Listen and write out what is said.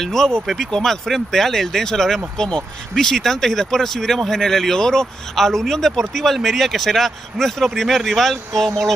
El nuevo Pepico Amat frente al Eldense lo haremos como visitantes y después recibiremos en el Heliodoro a la Unión Deportiva Almería, que será nuestro primer rival como